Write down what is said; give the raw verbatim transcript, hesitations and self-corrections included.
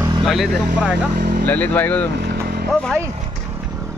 ललित ऊपर आएगा। ललित भाई को। ओ भाई।